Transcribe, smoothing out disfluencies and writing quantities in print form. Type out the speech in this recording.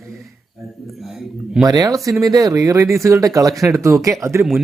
മലയാള സിനിമയിലെ re റിലീസുകളുടെ collection എടുത്തു നോക്കിയാൽ അതിന്.